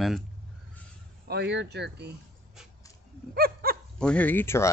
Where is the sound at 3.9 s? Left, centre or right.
Centre.